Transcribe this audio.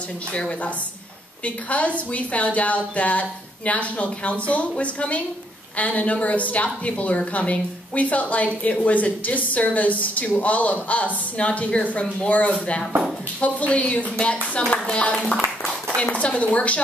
And share with us. Because we found out that National Council was coming and a number of staff people were coming, we felt like it was a disservice to all of us not to hear from more of them. Hopefully you've met some of them in some of the workshops.